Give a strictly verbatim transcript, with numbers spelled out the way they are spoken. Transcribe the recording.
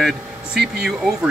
C P U over.